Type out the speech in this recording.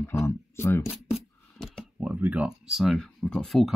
Plant. So what have we got? So we've got 4